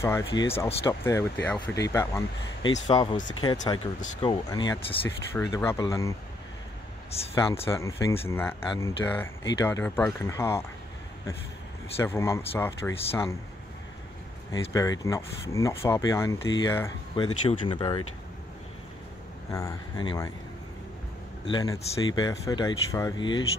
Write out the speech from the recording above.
5 years. I'll stop there with the Alfred E. Batt one. His father was the caretaker of the school, and he had to sift through the rubble and found certain things in that, and he died of a broken heart several months after his son. He's buried not far behind the where the children are buried. Anyway, Leonard C. Bareford, aged 5 years.